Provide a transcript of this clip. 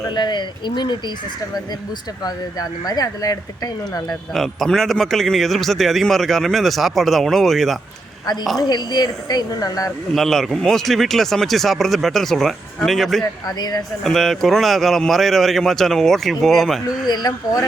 Immunity system வந்து boost up ஆகுது. அந்த மாதிரி அதெல்லாம் எடுத்துக்கிட்டா இன்னும் நல்லது தான். தமிழ்நாட்டு மக்களுக்கு இன்றைக்கி எதிர்ப்பு சக்தி அதிகமாக இருக்க காரணமே அந்த சாப்பாடு தான், உணவு வகை தான். அது இன்னும் ஹெல்த்தியாக எடுத்துக்கிட்டா இன்னும் நல்லா இருக்கும். நல்லாயிருக்கும். மோஸ்ட்லி வீட்டில் சமைச்சு சாப்பிட்றது பெட்டர் சொல்கிறேன். நீங்கள் எப்படி? சார், அதே தான் சார். அந்த கொரோனா காலம் மறையிற வரைக்குமாச்சும் நம்ம ஹோட்டலுக்கு போகாமல் ஃப்ளூ எல்லாம் போகிற.